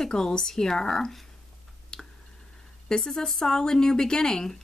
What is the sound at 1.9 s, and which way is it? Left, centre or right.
Clicking, centre.